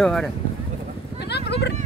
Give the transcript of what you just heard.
Ada. Kenapa lu?